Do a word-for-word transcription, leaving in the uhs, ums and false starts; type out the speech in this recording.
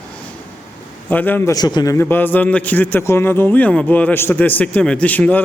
Alarm da çok önemli. Bazılarında kilitte kornada oluyor ama bu araçta desteklemedi. Şimdi